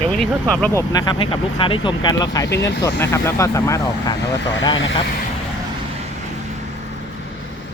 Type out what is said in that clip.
ดี๋ยววันนี้ทดสอบระบบนะครับให้กับลูกค้าได้ชมกันเราขายเป็นเงินสดนะครับ แล้วก็สามารถออกผ่านธกสได้นะครับ